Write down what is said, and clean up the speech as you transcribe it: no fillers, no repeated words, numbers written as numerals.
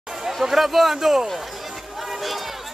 Tô gravando!